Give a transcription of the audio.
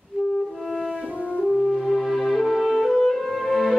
(no speech)